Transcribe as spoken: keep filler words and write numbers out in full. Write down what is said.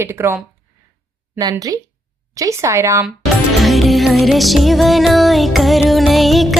கேட்டுக்கிறோம். நன்றி. ஜெய் சாய்ராம். ஹர ஹர சிவனாய் கருணை.